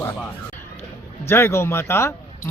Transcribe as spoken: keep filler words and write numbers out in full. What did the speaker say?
જય ગૌ માતા.